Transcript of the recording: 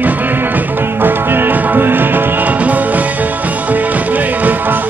Baby, come. And when I'm holding on to you, baby, come.